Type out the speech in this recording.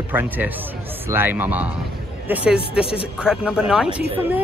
Apprentice, slay mama. This is cred number 90 for me.